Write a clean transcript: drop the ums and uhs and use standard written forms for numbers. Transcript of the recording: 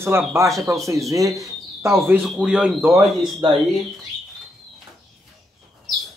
Ela baixa para vocês verem. Talvez o curió endoide esse daí.